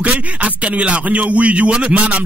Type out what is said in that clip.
Kay askan wi laa wax ñoo wuyu ji woon maanaam.